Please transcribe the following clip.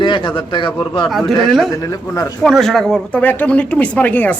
1000 টাকা পড়বে, আর দুইটা আর দুইটা নিলে? একসাথে নিলে 1500। 1500 টাকা পড়বে। তবে একটা মিনিট একটু মিসমার্কিং আছে।